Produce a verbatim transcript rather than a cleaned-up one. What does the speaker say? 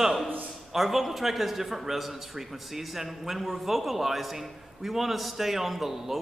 So, our vocal tract has different resonance frequencies, and when we're vocalizing, we want to stay on the low.